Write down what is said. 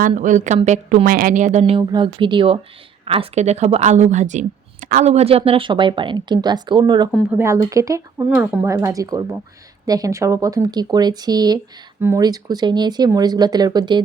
Welcome back to my any other new vlog video. আজকে দেখাবো আলু ভাজি। আলু ভাজি আপনারা সবাই পারেন, কিন্তু আজকে অন্যরকমভাবে আলু কেটে অন্যরকমভাবে ভাজি করব। দেখেন সর্বপ্রথম কি করেছি, মরিচ কুচিয়ে নিয়েছি, মরিচগুলো তেলের উপর দিয়ে।